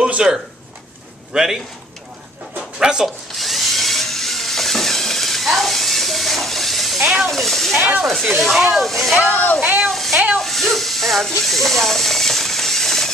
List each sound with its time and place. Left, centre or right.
0.0 s a sound: right
1.3 s speech: centre
2.8 s speech: centre
3.3 s drill: centre
7.2 s speech: centre
9.6 s speech: right
9.8 s speech: centre
10.4 s hiss: centre